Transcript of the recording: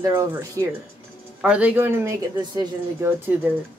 They're over here. Are they going to make a decision to go to their